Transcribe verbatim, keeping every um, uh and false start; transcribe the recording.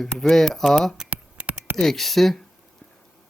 V A eksi.